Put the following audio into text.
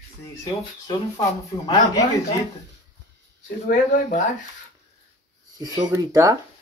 Sim, se eu não filmar, ninguém acredita. Se doer, dói baixo. Se só gritar.